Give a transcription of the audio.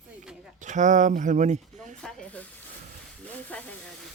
참 할머니. 농사해서 농사해가지고.